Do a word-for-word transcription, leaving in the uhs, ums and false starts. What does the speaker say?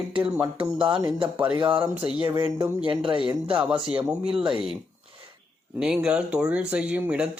வீட்டில் மட்டும்தான் இந்த பரிகாரம் செய்ய வேண்டும் என்ற எந்த அவசியமும் இல்லை. நீங்கள் தொழில் செய்யும் இடத்தில்.